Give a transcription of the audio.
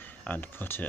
and put it